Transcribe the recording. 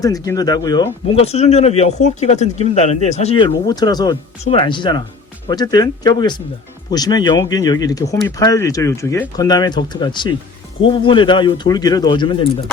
같은 느낌도 나고요. 뭔가 수중전을 위한 호흡기 같은 느낌도 나는데 사실 얘 로보트라서 숨을 안 쉬잖아. 어쨌든 껴보겠습니다. 보시면 영호기는 여기 이렇게 홈이 파여져 있죠. 이쪽에 건담의 덕트 같이 그 부분에다가 이 돌기를 넣어주면 됩니다.